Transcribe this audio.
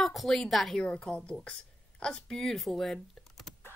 How clean that hero card looks. That's beautiful, man.